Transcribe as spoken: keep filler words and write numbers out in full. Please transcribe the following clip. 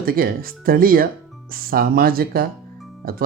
ಜೊತೆಗೆ ಸ್ಥಳೀಯ ಸಾಮಾಜಿಕ ಅಥವಾ.